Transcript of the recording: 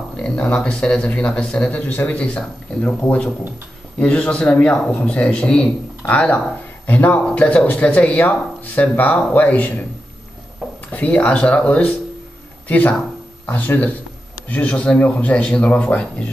لأن ناقص 3 في ناقص 3 تساوي 9، كنديرو قوة قوة، هي 2.125 على هنا 3 أس 3 هي 27 في 10 أس 9. شنو درت؟ 2.125 ضربها في 1 هي.